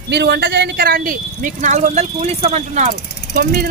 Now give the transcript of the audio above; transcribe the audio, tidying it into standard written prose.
మీరు వంట చేయడానికి రండి, మీకు 400 కూలి ఇస్తామంటున్నారు. 9.